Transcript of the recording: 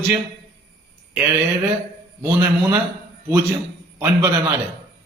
07733094.